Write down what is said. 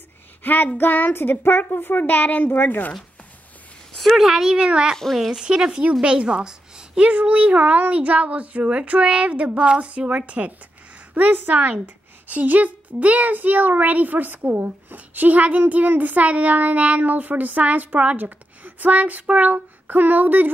had gone to the park with her dad and brother. Stuart had even let Liz hit a few baseballs. Usually her only job was to retrieve the ball Stuart hit. Liz sighed. She just didn't feel ready for school. She hadn't even decided on an animal for the science project. Flying squirrel, Komodo.